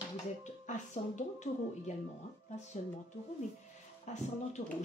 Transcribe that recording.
Vous êtes ascendant taureau également, hein, pas seulement taureau, mais ascendant taureau.